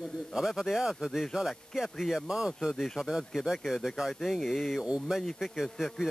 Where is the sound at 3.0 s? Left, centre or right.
Centre.